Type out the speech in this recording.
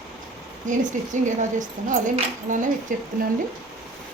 నేను స్టిచ్చింగ్ ఎలా చేస్తానో అలానే మీకు చెప్తున్నాను అండి.